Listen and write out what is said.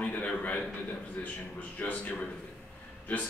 That I read in the deposition was just get rid of it. Just